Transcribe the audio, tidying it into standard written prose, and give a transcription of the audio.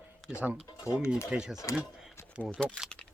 이상 도움이 되셨으면 구독,